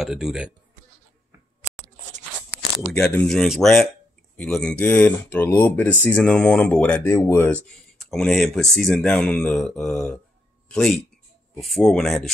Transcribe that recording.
To do that. So we got them joints wrapped. We looking good. Throw a little bit of seasoning on them, but what I did was I went ahead and put seasoning down on the plate before when I had the